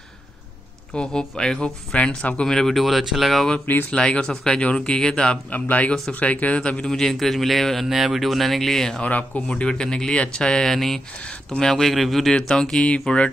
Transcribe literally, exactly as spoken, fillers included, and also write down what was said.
तो hope I hope friends आपको मेरा वीडियो बहुत अच्छा लगा होगा। प्लीज़ लाइक और सब्सक्राइब जरूर कीजिए। तो आप आप लाइक और सब्सक्राइब करें तभी तो मुझे इंकरेज मिलेगा नया वीडियो बनाने के लिए और आपको मोटिवेट करने के लिए, अच्छा है या नहीं। तो मैं आपको एक रिव्यू दे देता हूँ कि प्रोडक्ट।